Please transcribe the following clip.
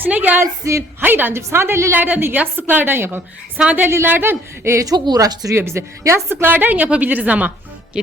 İçine gelsin. Hayır anneciğim, sandalyelerden değil, yastıklardan yapalım. Sandalyelerden çok uğraştırıyor bizi. Yastıklardan yapabiliriz ama.